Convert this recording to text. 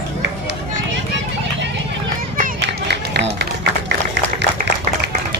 हाँ।